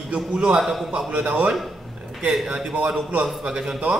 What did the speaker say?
30 ataupun 40 tahun. Okey, di bawah 20 sebagai contoh.